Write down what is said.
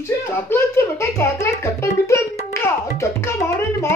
Chocolate छे बेटा, chocolate खट्टे मीठे, चटका मारे।